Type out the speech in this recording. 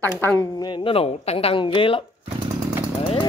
Tăng tăng, nó nổ tăng tăng ghê lắm. Đấy.